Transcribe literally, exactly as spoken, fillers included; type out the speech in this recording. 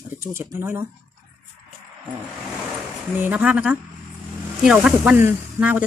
เอาทิชชู่เช็ดน้อยๆเนาะ นี่หน้าผากนะคะ ที่เราคัดทุกวันหน้าก็จะ